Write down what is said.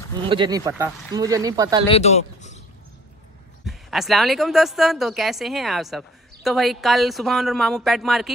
मुझे नहीं पता, मुझे नहीं पता, ले दो। अस्सलाम वालेकुम दोस्तों, तो कैसे हैं आप सब? तो भाई कल सुबह और मामू पेट मार्केट।